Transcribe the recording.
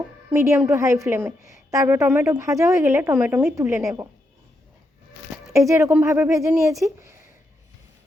Medium to high ফ্লেমে। তারপর tomato ভাজা হয়ে গেলে টমেটো আমি তুলে নেব। এই যে এরকমভাবে ভেজে নিয়েছি।